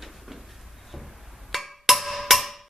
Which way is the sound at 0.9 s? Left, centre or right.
Centre.